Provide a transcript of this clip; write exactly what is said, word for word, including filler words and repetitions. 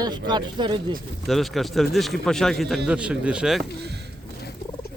Reszka cztery dychy. Tereszka cztery dyszki, pasiaki tak do trzech dyszek.